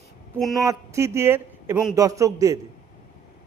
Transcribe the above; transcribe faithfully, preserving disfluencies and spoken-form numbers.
পুণ্যার্থীদের এবং দর্শকদের।